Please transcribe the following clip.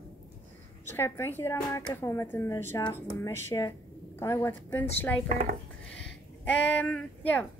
Scherp puntje eraan maken, gewoon met een zaag of een mesje. Kan ook met een puntslijper. Ja.